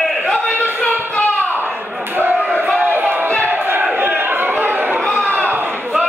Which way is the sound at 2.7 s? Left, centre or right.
Right.